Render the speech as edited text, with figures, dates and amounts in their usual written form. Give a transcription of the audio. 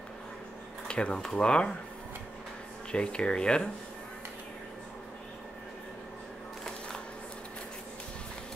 Kevin Pillar, Jake Arrieta.